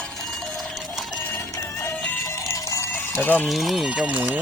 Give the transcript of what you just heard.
แล้วก็มีนี่เจ้าหมู